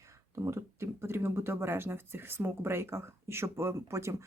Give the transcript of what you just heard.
Тому тут потрібно бути обережним в цих smoke break ах, і щоб потім.